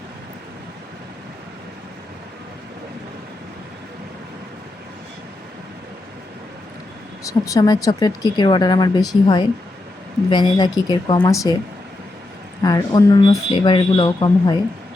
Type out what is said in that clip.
সবসময় চকলেট কেকের অর্ডার আমার বেশি হয়, ভ্যানিলা কেকের কম আসে, আর অন্য অন্য ফ্লেভারেরগুলোও কম হয়।